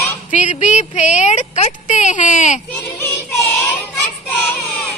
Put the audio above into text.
फिर भी पेड़ कटते हैं। फिर भी पेड़ कटते हैं।